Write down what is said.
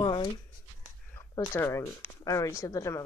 Why? Littering. I already said that in my